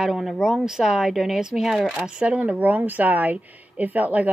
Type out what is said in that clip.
On the wrong side. Don't ask me how to. I sat on the wrong side. It felt like